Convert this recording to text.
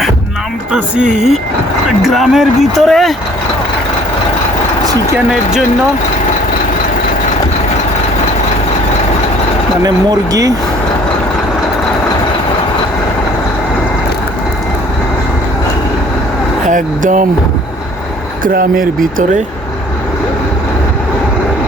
নামতাছি গ্রামের ভিতরে চিকেনের জন্য, মানে মুরগি। একদম গ্রামের ভিতরে।